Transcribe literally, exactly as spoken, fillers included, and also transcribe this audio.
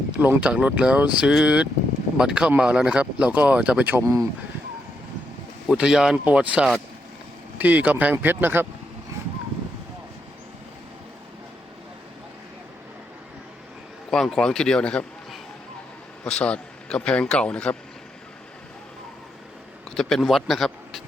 ลงจากรถแล้วซื้อบัตรเข้ามาแล้วนะครับ เราก็จะไปชม อุทยานประวัติศาสตร์ ที่กำแพงเพชรนะครับ กว้างขวางทีเดียวนะครับ ปราสาทกำแพงเก่านะครับ ก็จะเป็นวัดนะครับ